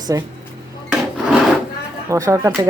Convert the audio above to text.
ও সরকার থেকে।